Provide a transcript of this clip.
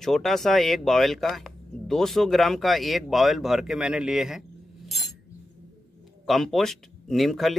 छोटा सा एक बाउल का 200 ग्राम का एक बाउल भर के मैंने लिए हैं कंपोस्ट, नीमखली।